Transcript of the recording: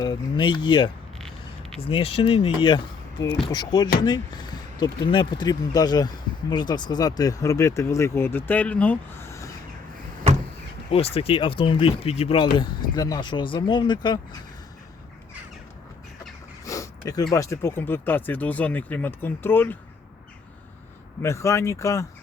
Не є знищений, не є пошкоджений. Тобто не потрібно навіть, можна так сказати, робити великого детейлінгу. Ось такий автомобіль підібрали для нашого замовника. Як ви бачите, по комплектації двозонний клімат-контроль, механіка.